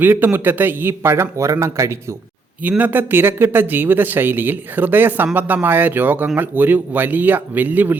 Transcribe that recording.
വീട്ടുമുറ്റത്തെ ഈ പഴം ഒരെണ്ണം കഴിക്കൂ. ഇന്നത്തെ തിരക്കിട്ട ജീവിതശൈലിയിൽ ഹൃദയ സംബന്ധമായ രോഗങ്ങൾ ഒരു വലിയ വെല്ലുവിളി.